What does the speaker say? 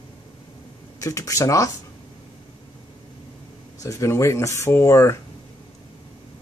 50% off. So if you've been waiting for